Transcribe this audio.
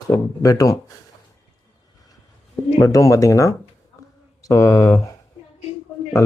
So bedroom பார்த்தீங்கன்னா so.